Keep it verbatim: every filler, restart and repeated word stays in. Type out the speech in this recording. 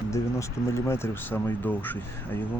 дев'яносто міліметрів самий довший, а його.